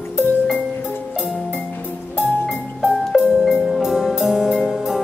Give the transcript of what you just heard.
(no speech)